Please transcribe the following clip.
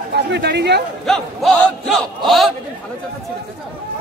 5 minute দাঁড়িয়ে যাও।